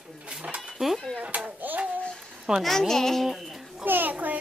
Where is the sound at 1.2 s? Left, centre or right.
Right.